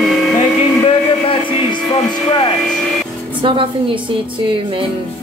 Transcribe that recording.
Making burger patties from scratch. It's not often you see two men.